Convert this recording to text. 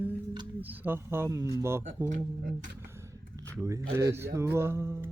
사함 받고 주 예수와.